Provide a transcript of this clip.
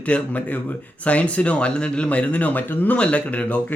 മറ്റ് സയൻസിനോ അല്ലെന്നുണ്ടെങ്കിൽ മരുന്നിനോ മറ്റൊന്നുമല്ല ക്രെഡിറ്റ്.